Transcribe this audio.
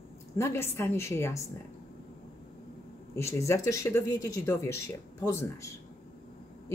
Nagle stanie się jasne. Jeśli zechcesz się dowiedzieć, dowiesz się, poznasz.